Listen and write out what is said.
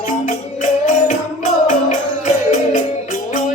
ఓ.